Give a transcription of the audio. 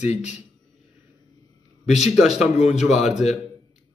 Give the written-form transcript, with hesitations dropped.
Beşiktaş'tan bir oyuncu vardı.